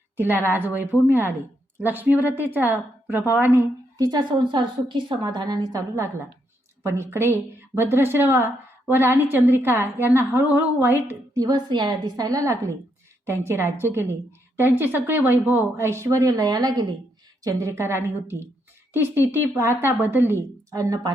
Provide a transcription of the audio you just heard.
तिला राजवैभव मिळाले. लक्ष्मीव्रतेच्या प्रभावाने तिचा संसार सुखी समाधानाने चालू लागला. पण इकडे भद्रश्रवा व राणी चंद्रिका यांना हळूहळू वाईट दिवस या दिसायला लागले. त्यांचे राज्य गेले, त्यांचे सगळे वैभव ऐश्वर लयाला गेले. चंद्रिका राणी होती, ती स्थिती आता बदलली. अन्न.